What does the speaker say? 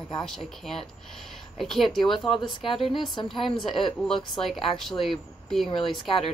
My gosh, I can't deal with all the scatteredness. Sometimes it looks like actually being really scattered.